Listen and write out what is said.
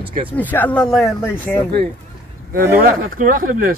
ان شاء الله، الله يسهل. صافي، الوراق نعطيك الوراق ولا بلاش؟